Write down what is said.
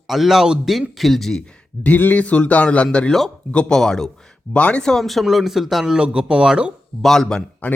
అల్లావుద్దీన్ ఖిల్జీ ఢిల్లీ సుల్తానులందరిలో గొప్పవాడు. బానిస వంశంలోని సుల్తానుల్లో గొప్పవాడు బాల్బన్.